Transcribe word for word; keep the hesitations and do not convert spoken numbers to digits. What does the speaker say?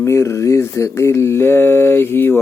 Mir রিজকিল্লাহি।